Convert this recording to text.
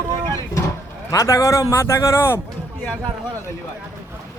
মাথা গরম, মাথা গরম।